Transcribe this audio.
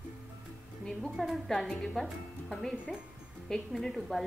नींबू का रस डालने के बाद हमें इसे 1 मिनट उबाल।